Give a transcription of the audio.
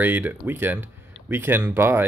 Raid weekend, we can buy